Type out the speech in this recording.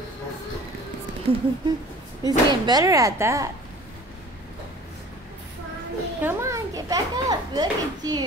He's getting better at that. Come on, get back up. Look at you.